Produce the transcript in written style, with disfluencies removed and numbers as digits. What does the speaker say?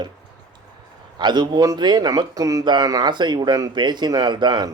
அதுபோன்றே நமக்கும் தான் ஆசையுடன் பேசினால்தான்.